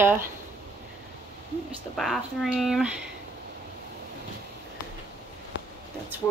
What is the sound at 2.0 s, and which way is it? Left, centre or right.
Speech, centre.